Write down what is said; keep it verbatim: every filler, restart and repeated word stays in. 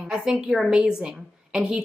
I think you're amazing. And he